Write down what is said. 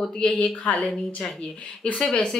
होती है ये खा लेनी चाहिए। इसे वैसे।